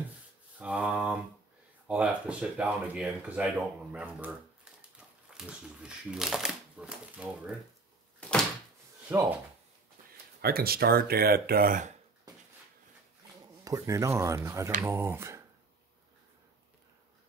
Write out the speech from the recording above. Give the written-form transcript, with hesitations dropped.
I'll have to sit down again because I don't remember. This is the shield for putting over it. So I can start at putting it on. I don't know if.